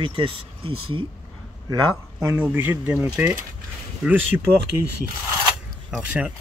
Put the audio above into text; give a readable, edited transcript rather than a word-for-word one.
Vitesse ici, là, on est obligé de démonter le support qui est ici. Alors c'est